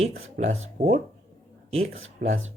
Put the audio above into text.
X plus 4 x plus.